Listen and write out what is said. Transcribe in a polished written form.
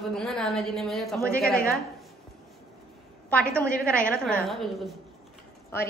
दूंगा, नाना जी ने मुझे मुझे क्या देगा? पार्टी तो मुझे भी कराएगा ना थोड़ा। हाँ, बिल्कुल। और।